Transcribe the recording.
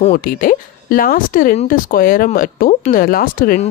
ஒட்டிட்டேன். Last ரெண்டு ஸ்கொயரை மட்டும், லாஸ்ட்டு ரெண்டு.